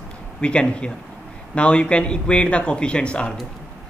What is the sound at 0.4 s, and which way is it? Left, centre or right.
Speech, centre.